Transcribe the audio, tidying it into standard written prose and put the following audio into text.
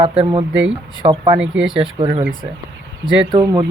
রাতের মধ্যেই সব পানি খেয়ে শেষ করে ফেলছে। যেহেতু মুরগি।